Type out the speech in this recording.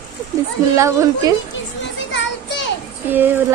बिस्मिल्लाह बोल के। ये।